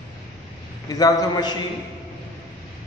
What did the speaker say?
Is also machine.